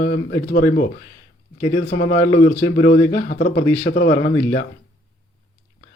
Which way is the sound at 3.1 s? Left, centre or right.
Left.